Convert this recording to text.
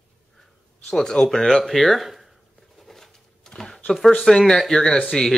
So let's open it up here. So the first thing that you're going to see